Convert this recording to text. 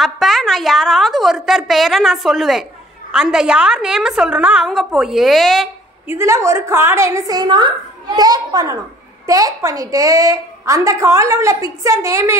அப்போ நான் யாராவது ஒருத்தர் பெயரை நான் சொல்லுவேன். அந்த யார் நேமை சொல்கிறேனோ அவங்க போய் இதில் ஒரு கார்டை என்ன செய்யணும்? டேக் பண்ணணும். டேக் பண்ணிவிட்டு அந்த கார்டில் உள்ள பிக்சர் நேமை.